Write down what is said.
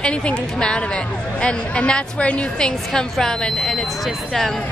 Anything can come out of it, and that's where new things come from, and it's just.